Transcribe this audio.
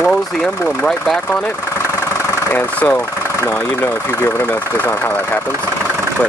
Blows the emblem right back on it. And so, no, you know, if you've driven a Methodist, that's not how that happens. But